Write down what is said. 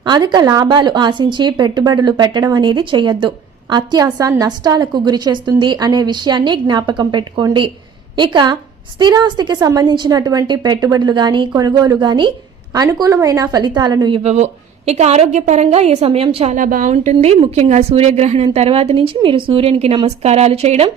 అధిక లాభాలు ఆశించి పెట్టుబడులు పెట్టడం అనేది చేయొద్దు. అత్యాశ నష్టాలకు గురి చేస్తుంది అనే విషయాన్ని జ్ఞాపకం పెట్టుకోండి. ఇక స్థిరాస్తికి సంబంధించినటువంటి పెట్టుబడులు కానీ కొనుగోలు కానీ అనుకూలమైన ఫలితాలను ఇవ్వవు. ఇక ఆరోగ్యపరంగా ఈ సమయం చాలా బాగుంటుంది. ముఖ్యంగా సూర్యగ్రహణం తర్వాత నుంచి మీరు సూర్యునికి నమస్కారాలు చేయడం,